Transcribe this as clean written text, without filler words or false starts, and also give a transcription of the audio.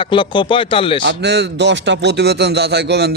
1,45,000। আপনি 10টা প্রতিবেদন যাচাই করবেন।